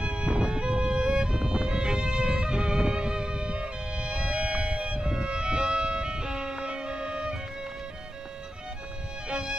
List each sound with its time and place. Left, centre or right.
0.0 s music: right
9.3 s music: centre